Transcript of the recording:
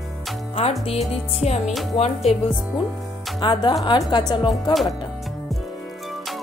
আর দিয়ে দিচ্ছি আমি 1 টেবিল স্পুন আদা আর কাঁচা লঙ্কা বাটা।